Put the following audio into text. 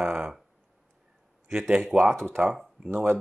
GTR 4, tá? Não é.